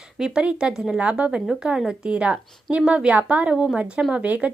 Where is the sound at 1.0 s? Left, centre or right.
Right.